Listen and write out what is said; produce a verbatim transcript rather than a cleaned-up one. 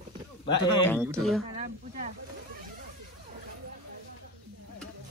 Bye. Thank you.